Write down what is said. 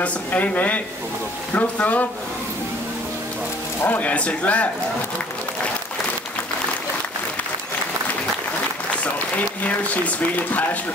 Som Amy. Plukk det opp. Og resirkuler. So Amy here, she's really passionate.